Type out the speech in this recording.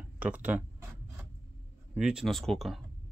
Как-то, видите, насколько.